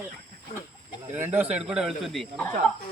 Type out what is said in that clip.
రెండో సైడ్ కూడా వెళ్తుంది.